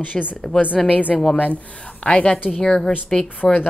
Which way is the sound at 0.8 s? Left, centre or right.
Centre.